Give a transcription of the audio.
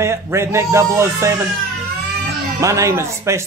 Redneck 007. My name is Special.